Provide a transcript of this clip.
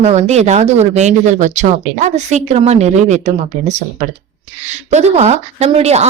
நம்ம வந்து ஏதாவது ஒரு வேண்டுதல் வச்சோம் அப்படின்னா அதை சீக்கிரமா நிறைவேற்றும் அப்படின்னு சொல்லப்படுது. பொதுவா நம்மளுடைய